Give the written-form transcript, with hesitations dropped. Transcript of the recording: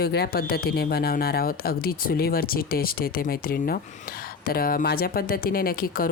वेगळ्या पद्धतीने बनवणार आहोत. अगदी चुलीवरची टेस्ट येते मैत्रिणींनो. तर माझ्या पद्धतीने नक्की करून.